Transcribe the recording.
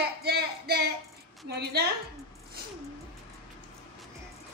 That. You wanna get down?